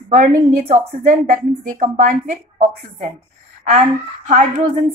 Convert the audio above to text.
Burning needs oxygen, that means they combine with oxygen. And hydrogen